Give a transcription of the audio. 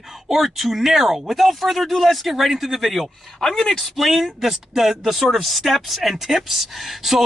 or too narrow. Without further ado, let's get right into the video. I'm going to explain the sort of steps and tips. So